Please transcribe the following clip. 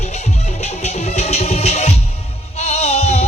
(no speech)